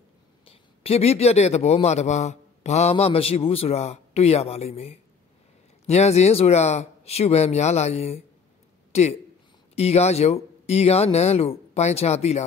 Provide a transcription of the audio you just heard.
ဖြစ်ပြီးပြတ်တဲ့သဘောမှတပါဘာမှမရှိဘူးဆိုတာတွေ့ရပါလိမ့်မယ်။ဉာဏ်စဉ်ဆိုတာရှုပံများလာရင်1ဤကားရုပ်ဤကားနာမ်လို့ပိုင်းခြားသိလာ။